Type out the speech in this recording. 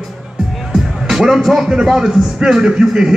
What I'm talking about is the spirit, if you can hear.